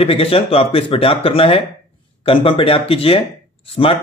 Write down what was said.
Notification, तो आपको इस पर टैप करना है। कंफर्म पे टैप कीजिए। स्मार्ट।